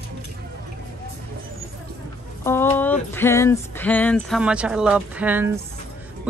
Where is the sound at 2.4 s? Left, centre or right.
Centre.